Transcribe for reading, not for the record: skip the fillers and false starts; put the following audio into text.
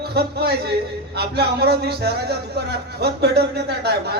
खत पाहिजे. आपल्या अमरावती शहराच्या दुकानात खत भेटत नाही त्या टायमात.